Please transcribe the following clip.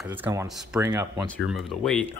Because it's going to want to spring up once you remove the weight.